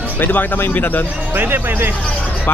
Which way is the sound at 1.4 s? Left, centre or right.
Right.